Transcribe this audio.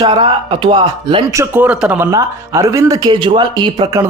ಅಥವಾ ಲಂಚಕೋರತನವನ್ನ ಅರವಿಂದ್ ಕೇಜ್ರಿವಾಲ್ ಈ ಪ್ರಕರಣದ.